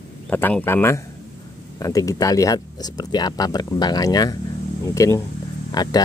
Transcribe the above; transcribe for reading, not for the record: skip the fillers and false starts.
Batang utama. Nanti kita lihat seperti apa perkembangannya. Mungkin ada.